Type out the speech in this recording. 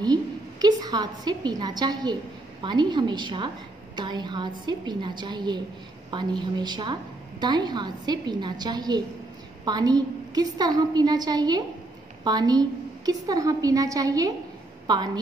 किस हाथ से पीना चाहिए? पानी हमेशा दाएं हाथ से पीना चाहिए। पानी हमेशा दाएं हाथ से पीना चाहिए। पानी किस तरह पीना चाहिए? पानी किस तरह पीना चाहिए? पानी।